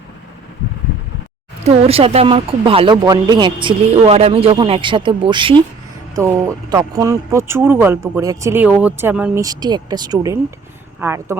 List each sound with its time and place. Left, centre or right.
1.6 s speech: right